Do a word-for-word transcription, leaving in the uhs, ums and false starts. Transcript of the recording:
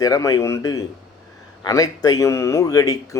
திறமை உண்டு. அனைத்தையும் மூழ்கடிக்கும்.